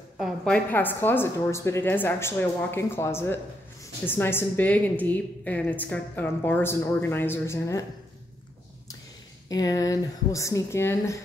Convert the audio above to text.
Bypass closet doors, but it is actually a walk-in closet. It's nice and big and deep, and it's got bars and organizers in it. And we'll sneak in.